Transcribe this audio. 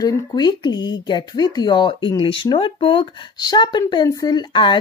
Quickly get with your English notebook, sharpen pencil and